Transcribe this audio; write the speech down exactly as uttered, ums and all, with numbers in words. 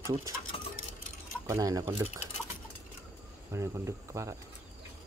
Chút. Con này là con đực. Con này con đực các bác ạ.